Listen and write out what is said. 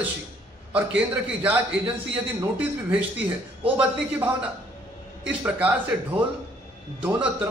और केंद्र की जांच एजेंसी यदि नोटिस भी भेजती है, वो बदले की भावना। इस प्रकार से ढोल दोनों तरफ।